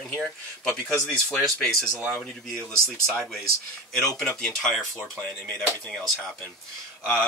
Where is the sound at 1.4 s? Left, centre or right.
Centre.